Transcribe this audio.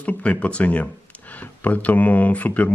Доступные по цене. Поэтому супер.